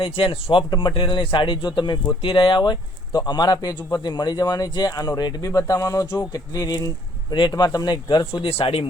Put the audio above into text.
છે અને સોફ્ટ મટીરિયલની સાડી જો તમે ગોતી રહ્યા હોય તો અમારા પેજ ઉપરથી મળી જવાની છે. આનો રેટ બી બતાવવાનો છું, કેટલી રેટમાં તમને ઘર સુધી સાડી.